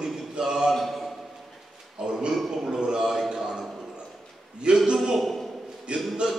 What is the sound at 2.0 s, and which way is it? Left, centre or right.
A man's voice, right.